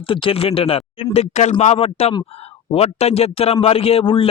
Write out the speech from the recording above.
செல்கின்றனர். திண்டுக்கல் மாவட்டம் ஒட்டஞ்சத்திரம் அருகே உள்ள.